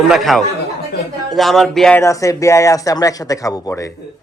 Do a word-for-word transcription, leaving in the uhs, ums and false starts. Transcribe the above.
তোমরা খাও। আমার বিয়ান আছে, বিয়াই আছে, আমরা একসাথে খাবো পরে।